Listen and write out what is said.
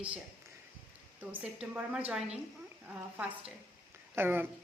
তো সেপ্টেম্বর আমার জয়নিং ফার্স্টে।